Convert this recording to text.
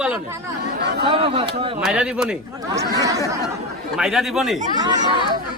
ভালো নি? মাইরা দিবনি? মাইরা দিবনি?